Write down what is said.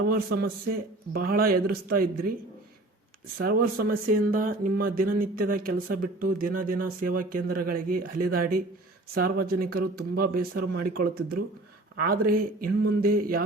Server ಸಮಸ್ಯೆ ಬಹಳ ಎದುರಿಸ್ತಾ ಇದ್ರಿ. ಸರ್ವರ್ ಸಮಸ್ಯೆಯಿಂದ ನಿಮ್ಮ ದಿನನಿತ್ಯದ ಕೆಲಸ ಬಿಟ್ಟು ದಿನ ದಿನ ಸೇವಾ ಕೇಂದ್ರಗಳಿಗೆ ಅಲೆದಾಡಿ ಸಾರ್ವಜನಿಕರು ತುಂಬ ಬೇಸರ ಮಾಡಿಕೊಳ್ಳುತ್ತಿದ್ದರು. ಆದರೆ ಇನ್ಮುಂದೆ.